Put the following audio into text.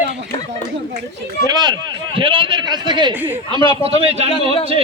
এবার খেলোয়াড়দের কাছ থেকে আমরা প্রথমে জানবো হচ্ছে।